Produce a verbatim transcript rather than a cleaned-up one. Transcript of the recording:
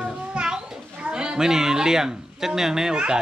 มื้อนี้เลี้ยงจักเนื่องในโอกาส.